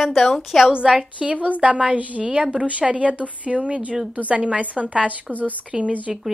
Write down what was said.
Grandão, que é Os Arquivos da Magia, Bruxaria do Filme dos Animais Fantásticos, Os Crimes de